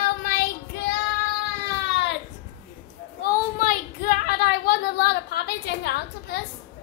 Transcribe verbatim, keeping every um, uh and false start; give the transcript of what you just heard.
Oh my god! Oh my god, I won a lot of poppets and octopus.